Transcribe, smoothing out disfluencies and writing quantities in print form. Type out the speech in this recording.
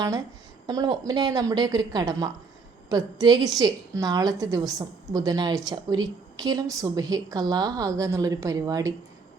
നമ്മൾ മുഅ്മിനായ നമ്മുടെയൊക്കെ ഒരു കടമ. പ്രത്യേകിച്ച് നാളത്തെ ദിവസം ബുധനാഴ്ച ഒരിക്കലും സുബ്ഹി ഖളാ ആകുക എന്നുള്ളൊരു പരിപാടി.